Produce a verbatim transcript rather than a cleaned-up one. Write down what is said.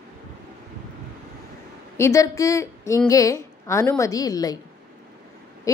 இதற்கு இங்கே அனுமதி இல்லை.